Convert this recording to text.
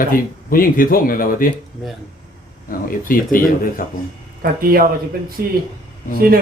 ที่ผู้หญิงถือธงนี่แหละว่าติ แม่น เอา FC ตีเอาเด้อครับผม ถ้าเตียวก็จะเป็น4 4